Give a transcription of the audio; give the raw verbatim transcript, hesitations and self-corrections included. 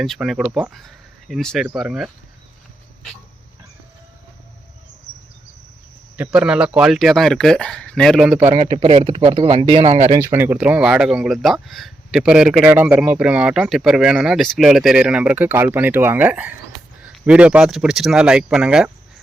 Arrange பண்ணி கொடுப்போம். Inside பாருங்கள், டிப்பர் நல்லா குவாலிட்டியாக தான் இருக்குது. நேரில் வந்து பாருங்கள். டிப்பர் எடுத்துகிட்டு போகிறதுக்கு வண்டியும் நாங்கள் அரேஞ்ச் பண்ணி கொடுத்துருவோம். வாடகை உங்களுக்கு தான். டிப்பர் இருக்கிற இடம் தருமபுரி மாவட்டம். டிப்பர் வேணும்னா டிஸ்பிளேவில் தெரியிற நம்பருக்கு கால் பண்ணிவிட்டு வாங்க. வீடியோ பார்த்துட்டு பிடிச்சிருந்தா லைக் பண்ணுங்கள்.